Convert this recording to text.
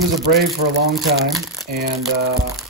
Was a Brave for a long time, and